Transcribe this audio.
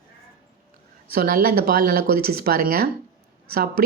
So நல்லா இந்த பால் நல்லா கொதிச்சிச்சு பாருங்கள். ஸோ அப்படி.